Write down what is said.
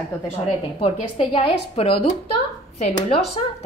Tesorete, porque este ya es producto celulosa.